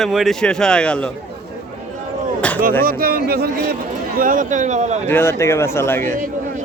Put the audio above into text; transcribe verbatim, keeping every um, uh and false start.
ময়ূরী শেষ হয়ে গেল। দুই হাজার টাকা বেচা লাগে।